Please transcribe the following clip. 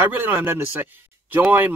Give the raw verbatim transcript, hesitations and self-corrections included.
I really don't have nothing to say. Join.